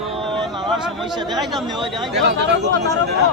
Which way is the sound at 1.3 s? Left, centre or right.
Centre.